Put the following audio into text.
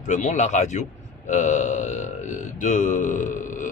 Simplement la radio de.